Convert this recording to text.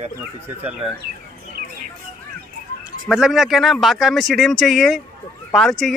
अपने पीछे चल रहे हैं। मतलब इनका कहना है बांका में स्टेडियम चाहिए, पार्क चाहिए।